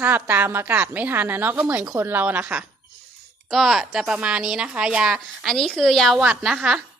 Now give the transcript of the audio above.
าพตามอากาศไม่ทันนะเนาะก็เหมือนคนเรานะคะ ก็จะประมาณนี้นะคะ ยาอันนี้คือยาหวัดนะคะ